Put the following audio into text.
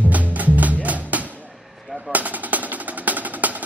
Yeah. Sky Bar.